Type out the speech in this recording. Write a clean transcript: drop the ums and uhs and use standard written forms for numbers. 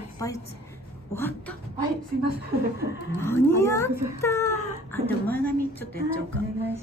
いっぱい終わった。はい、すいません。間に合った。あ、でも前髪ちょっとやっちゃおうか。お願いし